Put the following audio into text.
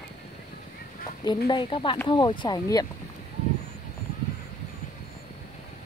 Đến đây các bạn tha hồ trải nghiệm.